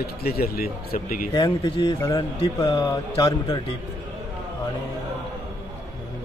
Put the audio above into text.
कितल्याची आसली septic? Tank तेजी सादारण deep 4 metre deep आणि.